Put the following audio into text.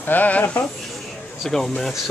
How's it going, man?